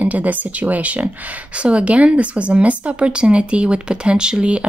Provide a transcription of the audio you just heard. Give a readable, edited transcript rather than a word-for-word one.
into this situation. So again, this was a missed opportunity with potentially a